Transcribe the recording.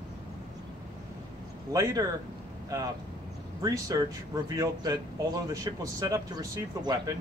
Later, research revealed that although the ship was set up to receive the weapon,